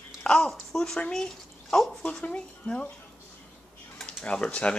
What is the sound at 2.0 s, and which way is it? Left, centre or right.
Speech, left.